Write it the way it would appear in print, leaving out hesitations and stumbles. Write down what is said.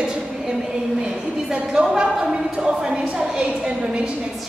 Triple MA mean? It is a global community of financial aid and donation exchange.